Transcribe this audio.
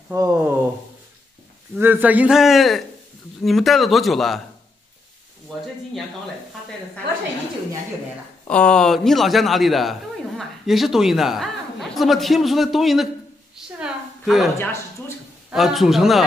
哦，在银泰，你们待了多久了？我这今年刚来，他待了3 我是19年就来了。哦，你老家哪里的？东营嘛。也是东营的。啊。怎么听不出来东营的？是啊。对。他老家是诸城。啊，诸城的。